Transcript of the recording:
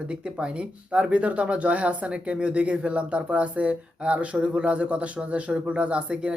দেখতে পাইনি। তার ভিতরে তো আমরা জয় হাসানের কেমিও দেখে ফেললাম। তারপর আছে আরো শরীফুল রাজের কথা শোনা যায়, শরীফুল রাজ আছে কিনা।